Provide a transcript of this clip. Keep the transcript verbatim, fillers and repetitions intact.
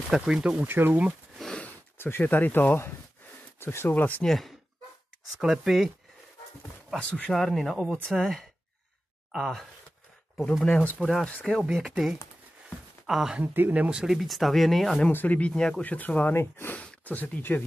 K takovýmto účelům, což je tady to, což jsou vlastně sklepy a sušárny na ovoce a podobné hospodářské objekty, a ty nemusely být stavěny a nemusely být nějak ošetřovány, co se týče.